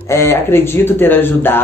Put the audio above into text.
Acredito ter ajudado.